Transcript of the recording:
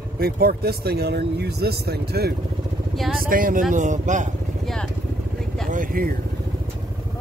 We can park this thing under and use this thing too. Yeah, stand in the back. Yeah, like that. Right here.